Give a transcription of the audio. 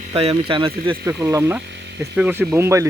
তাই আমি চায়না থ্রিতে স্প্রে করলাম না, স্প্রে করছি বোম্বাই।